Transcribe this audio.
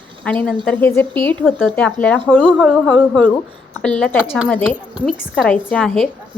आणि नंतर हे जे पीठ होतं ते आपल्याला हळूहळू हळूहळू आपल्याला त्याच्यामध्ये मिक्स करायचे आहे.